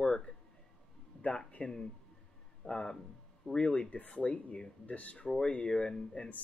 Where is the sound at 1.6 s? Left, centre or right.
Left.